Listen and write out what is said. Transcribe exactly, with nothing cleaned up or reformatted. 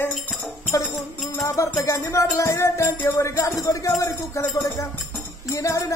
కొడుకు నా భర్త గన్ని మాటలు అయినట్టు ఎవరి గాడిద కొడుక ఎవరి కుక్కల కొడుక ఈనాడు.